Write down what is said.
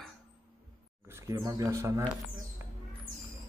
Geus kieu mah biasana.